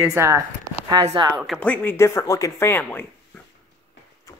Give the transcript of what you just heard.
Has a completely different looking family.